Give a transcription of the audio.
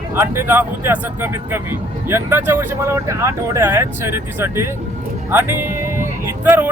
8 ते 10 भूते असतात कमीत कमी. यंदाच्या वर्षी मला वाटते 8 होड्या आहेत शर्यतीसाठी आणि इतर.